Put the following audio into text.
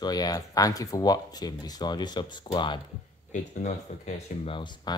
So yeah, thank you for watching. Be sure to subscribe, hit the notification bell.